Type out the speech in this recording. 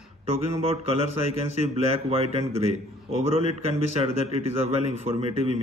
Talking about colors, I can see black, white and grey. Overall, it can be said that it is a well informative image.